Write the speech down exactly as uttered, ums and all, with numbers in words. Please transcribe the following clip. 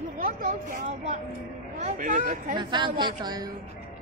我到時候畫完，我翻屋企。咪翻屋企再。